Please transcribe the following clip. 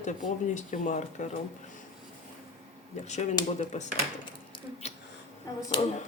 Повністю маркером, якщо він буде писати. А ви.